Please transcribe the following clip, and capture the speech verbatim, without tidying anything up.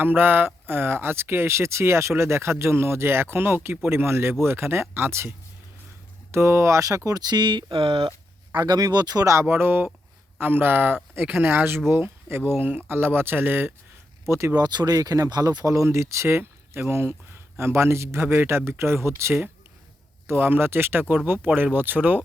আমরা আজকে এসেছি আসলে দেখার জন্য যে এখনও কি পরিমাণ লেবু এখানে আছে। তো আশা করছি আগামী বছর আবারও আমরা এখানে আসব এবং আল্লাহ বাঁচালে প্রতি বছরে এখানে ভালো ফলন দিচ্ছে এবং বাণিজ্যিকভাবে এটা বিক্রয় হচ্ছে। তো আমরা চেষ্টা করব পরের বছরও।